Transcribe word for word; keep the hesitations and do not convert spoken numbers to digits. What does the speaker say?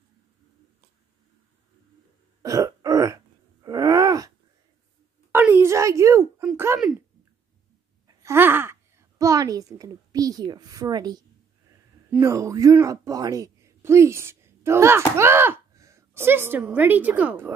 Bonnie, is that you? I'm coming. Ha! Bonnie isn't gonna be here, Freddy. No, you're not Bonnie. Please, don't. Ah! Ah! System ready to go.